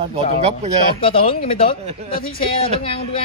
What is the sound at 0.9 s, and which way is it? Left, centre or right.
Speech, centre.